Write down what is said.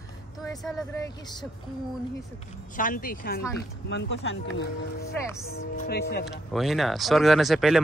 तो ऐसा लग रहा है कि सुकून ही सुकून, शांति शांति, मन को शांति मिलती है, फ्रेश फ्रेश लग रहा है। वही ना, स्वर्ग जाने से पहले।